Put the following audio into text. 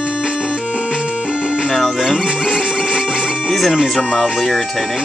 Now then, these enemies are mildly irritating.